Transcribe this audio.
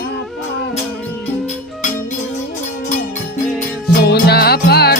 સોના.